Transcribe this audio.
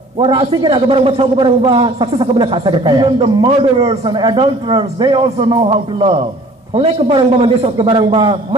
Ua ra·seke ra·giparangba cha·ugiparangba saksa sakgipinna ka·sagrikaia. Even the murderers and adulterers, they also know how to love. Tol·ekgiparangba mande so·otgiparangba.